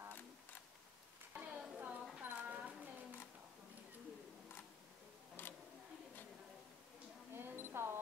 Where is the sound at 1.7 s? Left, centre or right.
Right.